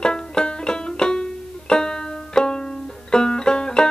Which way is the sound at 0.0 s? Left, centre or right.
Left.